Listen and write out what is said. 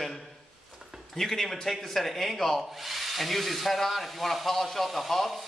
You can even take this at an angle and use these head on if you want to polish out the hubs.